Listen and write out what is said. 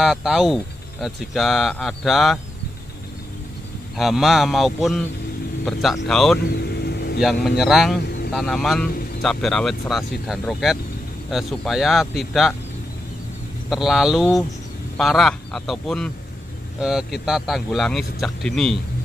Tahu jika ada hama maupun bercak daun yang menyerang tanaman cabai rawit serasi dan roket, supaya tidak terlalu parah ataupun kita tanggulangi sejak dini.